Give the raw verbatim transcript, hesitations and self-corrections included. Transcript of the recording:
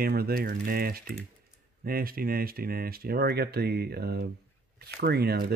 Camera, they are nasty. Nasty, nasty, nasty. I've already got the uh, screen out of this.